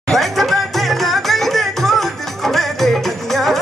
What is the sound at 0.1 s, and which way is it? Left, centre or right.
Music, centre.